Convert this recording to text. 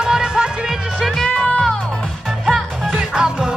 머리 파티 해주실게요. 하나, 둘,